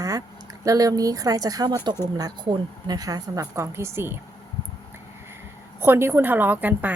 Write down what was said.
เร็วๆนี้ใครจะเข้ามาตกหลุมรักคุณนะคะสำหรับกองที่ 4 คนที่คุณทะเลาะกันไป